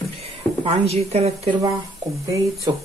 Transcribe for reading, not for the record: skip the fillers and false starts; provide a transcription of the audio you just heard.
وعندي 3/4 كوباية سكر.